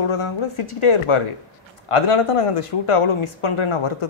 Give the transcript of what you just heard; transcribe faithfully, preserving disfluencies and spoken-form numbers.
சொல்கிறதா கூட சிரிச்சுக்கிட்டே இருப்பார். அதனால தான் நாங்கள் அந்த ஷூட்டை அவ்வளோ மிஸ் பண்ணுறேன் நான் வருத்த.